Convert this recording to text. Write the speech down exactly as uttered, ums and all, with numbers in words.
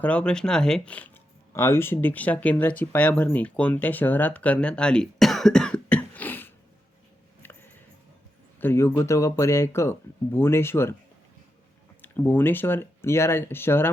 अकरावा प्रश्न आहे, आयुष दीक्षा केंद्राची पायाभरणी कोणत्या शहरात करण्यात आली? तर योग्य उत्तर बघा पर्याय क, भुवनेश्वर. भुवनेश्वर या शहरा.